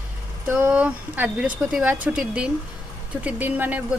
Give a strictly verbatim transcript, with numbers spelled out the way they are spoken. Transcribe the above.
তো আজ বৃহস্পতিবার, ছুটির দিন। ছুটির দিন মানে।